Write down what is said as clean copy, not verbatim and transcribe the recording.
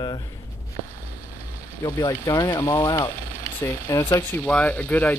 You'll be like, darn it, I'm all out. See, and it's actually why a good idea.